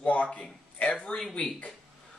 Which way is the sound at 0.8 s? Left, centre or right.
Left.